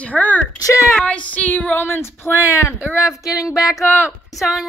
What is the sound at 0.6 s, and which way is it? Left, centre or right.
Speech, left.